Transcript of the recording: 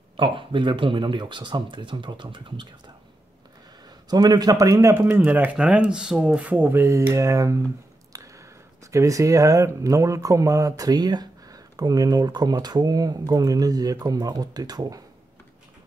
Ja, vill väl påminna om det också samtidigt som vi pratar om friktionskrafter. Så om vi nu knappar in det här på miniräknaren så får vi, ska vi se här, 0,3 gånger 0,2 gånger 9,82.